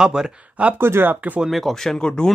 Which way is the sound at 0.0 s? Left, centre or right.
Centre.